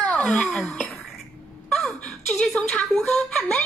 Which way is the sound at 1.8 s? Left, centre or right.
Centre.